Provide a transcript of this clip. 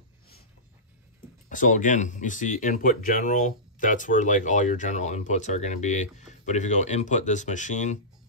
So again, you see input general, that's where like all your general inputs are going to be. But if you go input this machine,